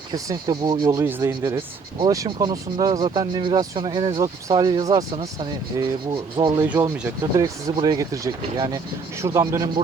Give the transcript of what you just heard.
Kesinlikle bu yolu izleyin deriz. Ulaşım konusunda zaten navigasyona Enez Vakıf Sahili yazarsanız hani bu zorlayıcı olmayacaktır. Direkt sizi buraya getirecektir. Yani şuradan dönün.